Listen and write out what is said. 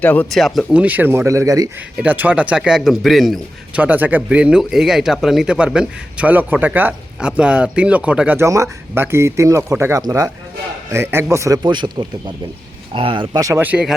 এটা হচ্ছে আপনার 19-এর মডেলের গাড়ি। এটা ছটা চাকা একদম ব্রেন নিউ, ছটা চাকা ব্রেন নিউ। এই গাড়িটা আপনারা নিতে পারবেন 6 লক্ষ টাকা, আপনার 3 লক্ষ টাকা জমা, বাকি 3 লক্ষ টাকা আপনারা এক বছরে পরিশোধ করতে পারবেন। আর পাশাপাশি এখানে।